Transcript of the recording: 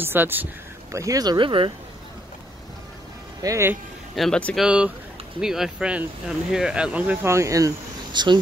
Such. But here's a river. Hey, and I'm about to go meet my friend. I'm here at Lan Kwai Fong in.